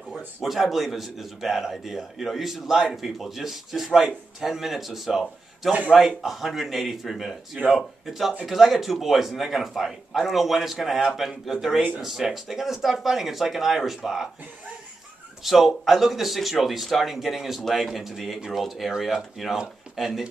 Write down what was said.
Course. Which I believe is a bad idea. You know, you should lie to people. Just write 10 minutes or so. Don't write 183 minutes, you know. It's because I got two boys and they're going to fight. I don't know when it's going to happen, but they're 8 and 6. They're going to start fighting. It's like an Irish bar. So I look at the 6-year-old. He's starting getting his leg into the 8-year-old's area, you know, and